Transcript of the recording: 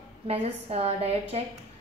Messrs. Diet Check.